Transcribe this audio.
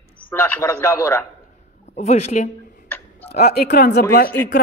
Нашего разговора. Вышли. Экран